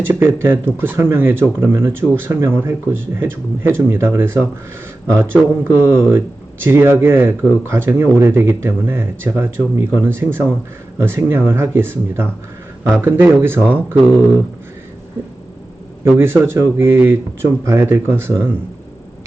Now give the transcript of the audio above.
ChatGPT에 놓고 설명해줘 그러면은 쭉 설명을 해줍니다. 그래서 조금 그 지리하게 그 과정이 오래되기 때문에 제가 좀 이거는 생략을 하겠습니다. 아, 근데 여기서 저기 좀 봐야 될 것은